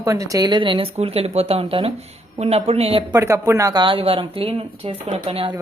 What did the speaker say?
కొంచెం చేయలేదు, నేను స్కూల్కి వెళ్ళిపోతూ ఉంటాను. ఉన్నప్పుడు నేను ఎప్పటికప్పుడు నాకు ఆదివారం క్లీన్ చేసుకునే పని ఆదివారం.